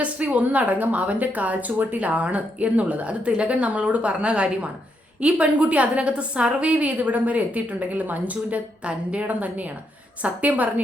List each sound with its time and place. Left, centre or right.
0.0 s a woman's voice: right